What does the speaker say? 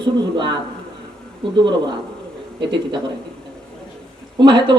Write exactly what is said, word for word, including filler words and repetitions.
ছোট ছোট হাত, কত বড় বড় হাত, এতে তিতা করে। উমা হেতে।